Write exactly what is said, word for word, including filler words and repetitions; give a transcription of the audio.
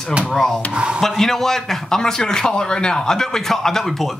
Overall. But you know what? I'm just gonna call it right now. I bet we call. I bet we pull it.